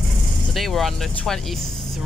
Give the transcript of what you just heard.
Today we're on the 23.